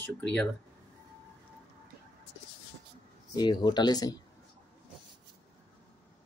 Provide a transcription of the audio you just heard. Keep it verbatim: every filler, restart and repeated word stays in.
शुक्रिया। ये होटल है सही।